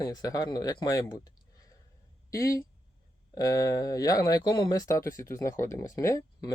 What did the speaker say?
Все гарно, як має бути. І на якому ми статусі тут знаходимося? Ми